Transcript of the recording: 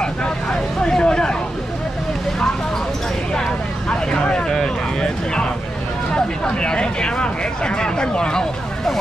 等我吼。